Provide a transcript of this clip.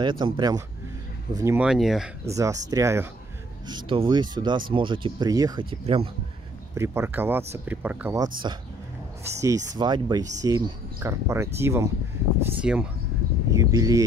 На этом прям внимание заостряю, что вы сюда сможете приехать и прям припарковаться всей свадьбой, всем корпоративом, всем юбилеем.